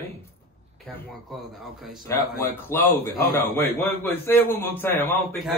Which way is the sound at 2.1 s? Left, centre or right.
Centre.